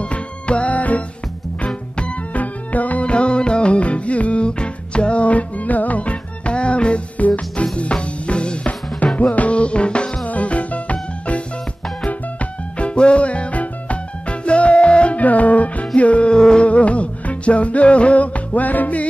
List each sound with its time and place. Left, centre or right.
0.0 s music: left
1.7 s music: left
2.3 s music: left
3.1 s music: left
7.2 s music: left
10.2 s music: left
15.1 s music: left
16.6 s music: left